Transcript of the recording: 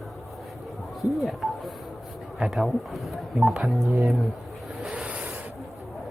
เฮีย adult 1,000 เยน